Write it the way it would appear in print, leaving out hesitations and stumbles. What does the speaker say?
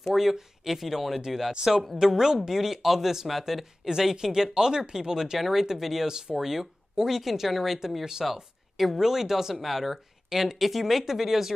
for you if you don't want to do that. So the real beauty of this method is that you can get other people to generate the videos for you, or you can generate them yourself. It really doesn't matter. And if you make the videos